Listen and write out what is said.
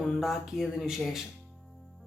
ഉണ്ടാക്കിയതിനു ശേഷം.